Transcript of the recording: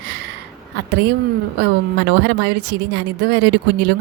അത്രയും മനോഹരമായൊരു ചിരി ഞാൻ ഇതുവരെ ഒരു കുഞ്ഞിലും.